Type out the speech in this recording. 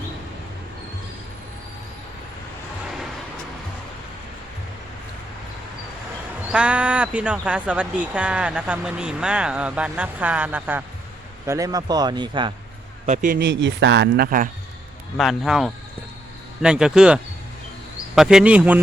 ค่ะพี่น้องคะสวัสดีค่ะนะคะมื้อนี้มาบ้านนาคานะคะ ก็เลยมาพ้อนี่ค่ะ ประเพณีอีสานนะคะ บ้านเฮา นั่นก็คือ ประเพณีหุ่น